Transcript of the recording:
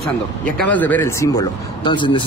Y acabas de ver el símbolo. Entonces